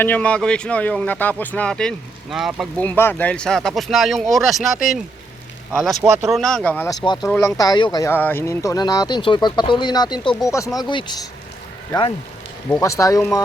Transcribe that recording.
Yan yung mga gawiks, no, yung natapos natin na pagbomba dahil sa tapos na yung oras natin. Alas 4 na, hanggang alas 4 lang tayo kaya hininto na natin. So ipagpatuloy natin to bukas mga gawiks. Yan, bukas tayo.